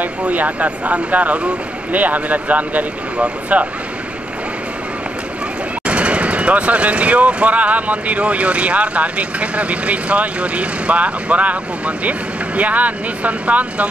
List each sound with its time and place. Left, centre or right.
0.0 s speech: right
5.9 s speech: right